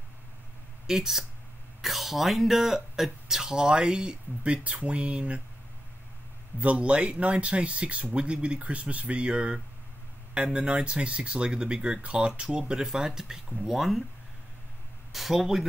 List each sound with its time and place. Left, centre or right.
0.8 s speech: centre; by 5.4 s right
6.6 s speech: right; by 14.0 s centre
15.1 s speech: centre